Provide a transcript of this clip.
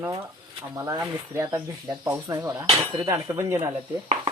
आम्हाला मिस्त्री आता भेटल्यात, पाऊस नाही थोडा. मिस्त्री दांडकं पण घेऊन आल्या ते.